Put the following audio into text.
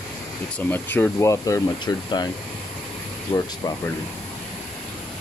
It's a matured water, matured tank. It works properly.